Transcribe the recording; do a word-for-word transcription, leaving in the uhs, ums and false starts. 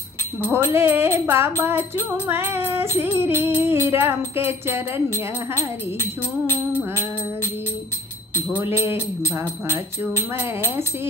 भोले बाबा चूमे श्री राम के चरनिया हरि झूमा जी। भोले बाबा चूमे श्री।